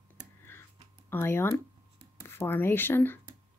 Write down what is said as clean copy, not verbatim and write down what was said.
Ion formation.